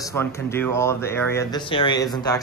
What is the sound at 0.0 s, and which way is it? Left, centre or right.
Speech, centre.